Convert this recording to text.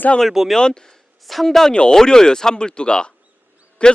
상을 보면 상당히 어려요, 산불두가. 그래서